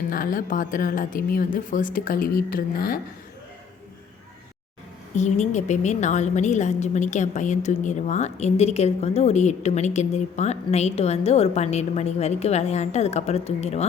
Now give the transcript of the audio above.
என்னால் பாத்திரம் எல்லாத்தையுமே வந்து ஃபர்ஸ்ட்டு கழுவிட்டுருந்தேன். ஈவினிங் எப்பயுமே 4 மணி இல்லை 5 மணிக்கு என் பையன் தூங்கிடுவான். எந்திரிக்கிறதுக்கு வந்து ஒரு 8 மணிக்கு எந்திரிப்பான். நைட்டு வந்து ஒரு 12 மணிக்கு வரைக்கும் விளையாண்டுட்டு அதுக்கப்புறம் தூங்கிடுவான்.